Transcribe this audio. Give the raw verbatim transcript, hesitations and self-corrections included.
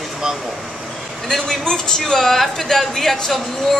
マンゴー。 And then we moved to, uh, after that, we had some more.